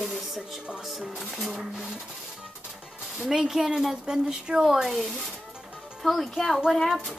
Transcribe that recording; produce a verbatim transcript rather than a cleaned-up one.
It is such awesome moment. The main cannon has been destroyed. Holy cow, what happened?